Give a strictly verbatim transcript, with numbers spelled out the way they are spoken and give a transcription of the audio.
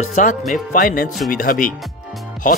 साथ में फाइनेंस सुविधा भी।